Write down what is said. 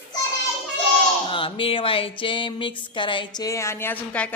हा, मिळवायचे, मिक्स करायचे आणि अजून काय?